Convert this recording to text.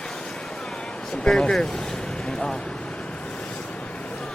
Oke.